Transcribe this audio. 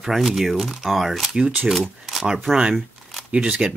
Prime U, R, U2, R prime, you just get